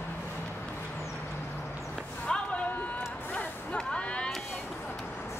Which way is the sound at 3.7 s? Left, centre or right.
Centre.